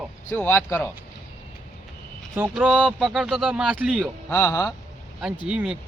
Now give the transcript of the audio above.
શું વાત કરો? છોકરો પકડતો તો માછલીઓ. હા હા. અને ચી.